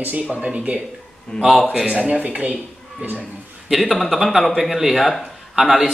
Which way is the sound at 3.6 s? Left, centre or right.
Centre.